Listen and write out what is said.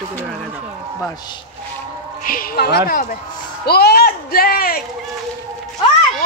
বাস। পালাতে হবে। ও দেখ।